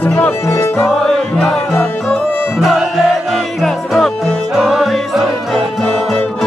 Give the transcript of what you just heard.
Lo que estoy llorando, no le digas lo que estoy soñando.